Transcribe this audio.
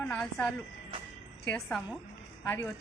4 సార్లు చేస్తాము. అది.